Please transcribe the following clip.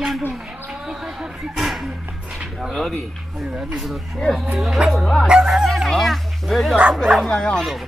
养种的，两个地。哎呀，你这都啊，别要这个绵羊都。